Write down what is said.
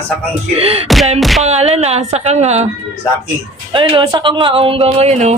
Sakang siya. Dahil mo pangalan na, Saka nga. Saki. Ayun o, Saka nga. Oh, hanggang ngayon oh.